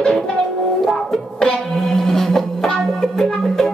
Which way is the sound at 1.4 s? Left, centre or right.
Centre.